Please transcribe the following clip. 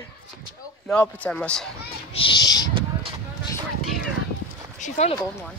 Nope, it's endless. Shh. She's right there. She found a golden one.